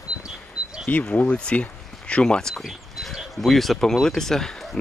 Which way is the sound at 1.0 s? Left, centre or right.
Left.